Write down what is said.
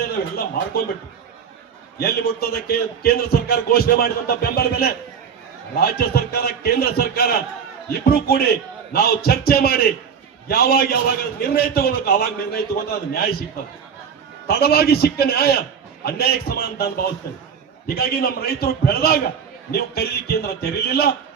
ಎಲ್ಲ ಮಾಡ್ಕೊಂಡ್ಬಿಟ್ಟು ಎಲ್ಲಿ ಮುಟ್ತದ? ಕೇಂದ್ರ ಸರ್ಕಾರ ಘೋಷಣೆ ಮಾಡಿದಂತ ಬೆಂಬಲ ಬೆಲೆ, ರಾಜ್ಯ ಸರ್ಕಾರ ಕೇಂದ್ರ ಸರ್ಕಾರ ಇಬ್ರು ಕೂಡಿ ನಾವು ಚರ್ಚೆ ಮಾಡಿ ಯಾವಾಗ ಯಾವಾಗ ನಿರ್ಣಯ ತಗೋಬೇಕು, ಆವಾಗ ನಿರ್ಣಯ ತಗೊಂಡ್ರೆ ಅದು ನ್ಯಾಯ ಸಿಗ್ತದೆ. ತಡವಾಗಿ ಸಿಕ್ಕ ನ್ಯಾಯ ಅನ್ಯಾಯಕ್ಕೆ ಸಮಾನ ಅಂತ ನಾನು ಭಾವಿಸ್ತೇನೆ. ಹೀಗಾಗಿ ನಮ್ಮ ರೈತರು ಬೆಳೆದಾಗ ನೀವು ಖರೀದಿ ಕೇಂದ್ರ ತೆರೀಲಿಲ್ಲ.